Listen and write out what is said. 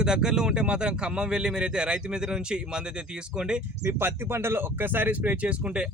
దగ్గరలో ఉంటే మాత్రం ఖమ్మం వెళ్ళి మీరైతే రైతు మిత్ర నుంచి ఈ మందు అయితే తీసుకోండి. మీ పత్తి పంటలో ఒక్కసారి స్ప్రే చేసుకుంటే.